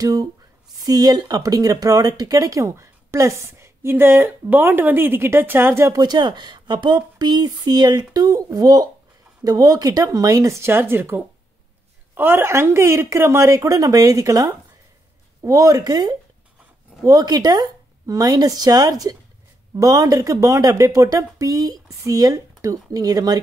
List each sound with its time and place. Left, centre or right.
0.0 s speech: right
5.9 s speech: right
17.0 s speech: right